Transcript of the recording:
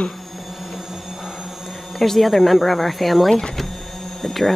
There's the other member of our family, the drone.